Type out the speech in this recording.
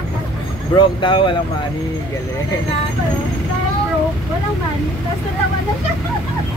Broke daw, walang money. Galing. Dahil broke, walang money. Tapos natawa na siya.